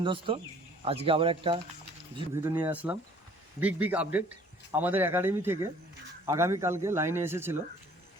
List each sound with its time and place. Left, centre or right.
0.0 s speech: centre